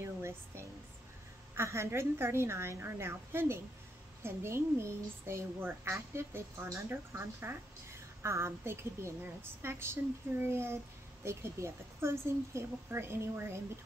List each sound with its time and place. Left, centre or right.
0.0 s a woman's voice: right